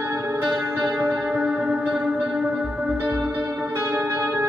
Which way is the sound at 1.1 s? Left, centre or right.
Right.